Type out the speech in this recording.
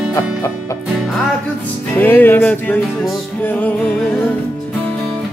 I could stay lost in this moment.